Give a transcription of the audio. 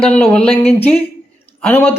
ఉల్లంఘించి అనుమతులు.